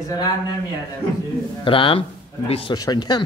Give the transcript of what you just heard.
Ez a rám nem jellemző. Rám? Biztos, hogy nem.